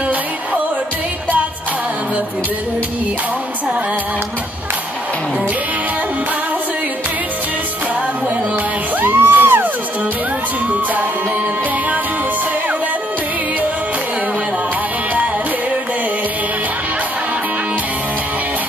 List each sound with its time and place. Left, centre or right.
9.0 s music: right